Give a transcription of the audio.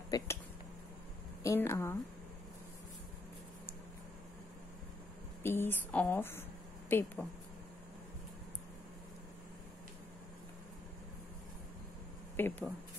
It in a piece of paper.